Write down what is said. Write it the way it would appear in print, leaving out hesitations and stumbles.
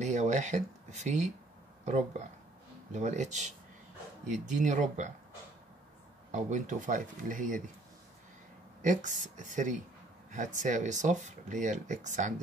هي واحد في ربع اللي هو ال H، يديني ربع أو 0.25 اللي هي دي. X 3 هتساوي صفر اللي هي ال X عند.